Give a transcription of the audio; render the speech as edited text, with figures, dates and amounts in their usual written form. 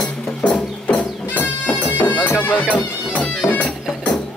Welcome, welcome.